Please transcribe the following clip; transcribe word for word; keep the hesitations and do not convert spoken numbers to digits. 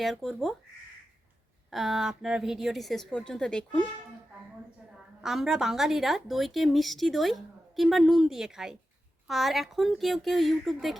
Share করব। আপনারা ভিডিওটি শেষ পর্যন্ত দেখুন। আমরা বাঙালিরা দইকে মিষ্টি দই কিংবা নুন দিয়ে খাই, আর এখন কেউ কেউ ইউটিউব দেখে।